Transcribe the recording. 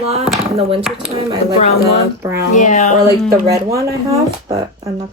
Lot in the wintertime, I like the brown one. Brown. Yeah. Or like the red one I have, but I'm not.